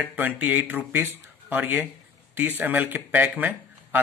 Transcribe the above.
28 rupees और ये 30 ml के पैक में।